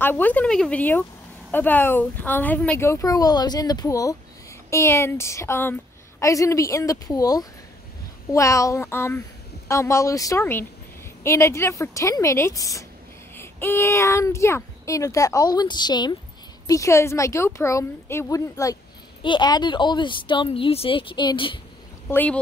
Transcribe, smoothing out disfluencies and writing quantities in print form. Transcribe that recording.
I was gonna make a video about having my GoPro while I was in the pool, and I was gonna be in the pool while it was storming, and I did it for 10 minutes, and yeah, and that all went to shame because my GoPro, it wouldn't, like, it added all this dumb music and label.